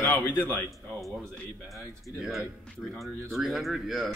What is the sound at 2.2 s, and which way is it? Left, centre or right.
Speech, centre.